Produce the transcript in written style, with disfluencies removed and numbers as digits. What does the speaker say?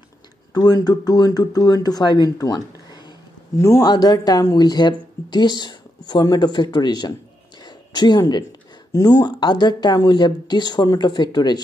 2 into 2 into 2 into 5 into 1. No other term will have this format of factorization. 300. No other term will have this format of factorization.